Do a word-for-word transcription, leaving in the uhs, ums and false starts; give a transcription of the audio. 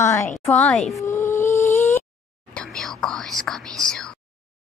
Nine, five. The miracle is coming soon.